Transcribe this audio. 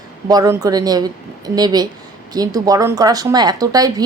বরণ করে নেবে। কিন্তু বরণ করার সময় এতটাই ভিড়।